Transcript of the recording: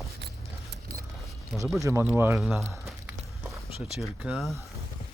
Może będzie manualna przecierka.